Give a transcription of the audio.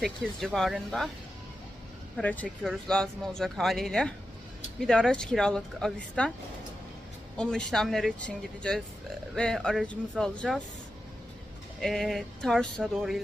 8 civarında para çekiyoruz lazım olacak haliyle. Bir de araç kiraladık Avis'ten. Onun işlemleri için gideceğiz ve aracımızı alacağız. Tarsus'a doğru.